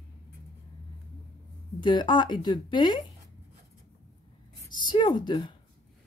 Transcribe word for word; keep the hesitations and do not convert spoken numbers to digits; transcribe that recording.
De A et de B sur deux.